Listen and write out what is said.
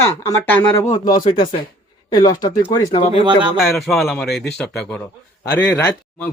আমার টাইম আর বহুত লস হইতাছে, এই লসটা তুই করিস না বাবা। তুমি মানে আমার সকাল আমার এই ডিস্টার্বটা করো। আরে রাত।